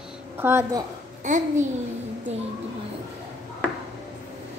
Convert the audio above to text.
Called the Enigma.